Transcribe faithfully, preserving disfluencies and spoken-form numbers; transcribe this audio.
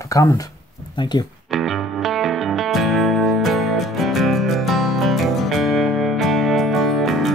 A comment. Thank you.